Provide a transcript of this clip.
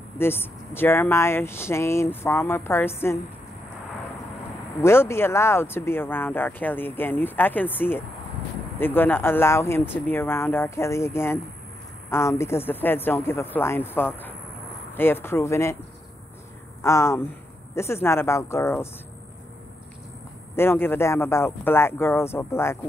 This Jeremiah Shane Farmer person will be allowed to be around R. Kelly again. I can see it. They're going to allow him to be around R. Kelly again because the feds don't give a flying fuck. They have proven it. This is not about girls. They don't give a damn about black girls or black